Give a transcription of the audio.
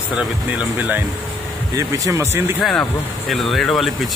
इस तरफ इतनी लंबी लाइन। ये पीछे मशीन दिख रहा है ना आपको, ये रेड वाली पीछे।